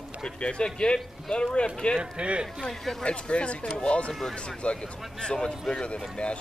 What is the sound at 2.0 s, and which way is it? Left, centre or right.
Speech, right.